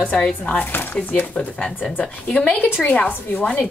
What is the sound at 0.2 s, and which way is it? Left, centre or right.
Speech, left.